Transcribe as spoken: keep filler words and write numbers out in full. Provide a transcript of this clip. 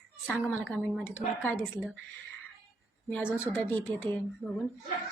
सांगा मला कमेंटमध्ये तुम्हाला काय दिसलं. मी अजूनसुद्धा भीते ते बघून.